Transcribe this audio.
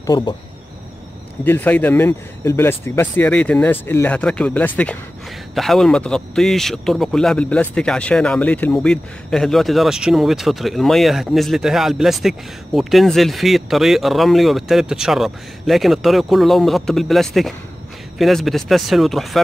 التربة. دي الفايدة من البلاستيك. بس يا ريت الناس اللي هتركب البلاستيك تحاول ما تغطيش التربة كلها بالبلاستيك عشان عملية المبيد. إحنا دلوقتي ده رشين مبيد فطري، المية نزلت اهي على البلاستيك وبتنزل في الطريق الرملي وبالتالي بتتشرب، لكن الطريق كله لو مغطي بالبلاستيك في ناس بتستسهل وتروح.